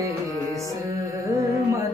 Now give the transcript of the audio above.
इस।